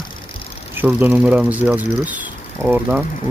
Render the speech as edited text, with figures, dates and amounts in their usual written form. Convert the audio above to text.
Şurada numaramızı yazıyoruz. Oradan.